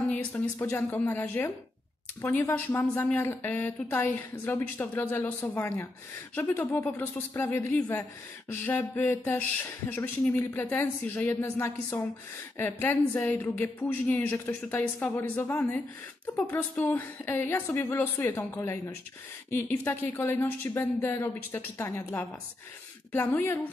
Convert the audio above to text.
Mnie jest to niespodzianką na razie, ponieważ mam zamiar tutaj zrobić to w drodze losowania, żeby to było po prostu sprawiedliwe, żebyście nie mieli pretensji, że jedne znaki są prędzej, drugie później, że ktoś tutaj jest faworyzowany, to po prostu ja sobie wylosuję tą kolejność i w takiej kolejności będę robić te czytania dla Was. Planuję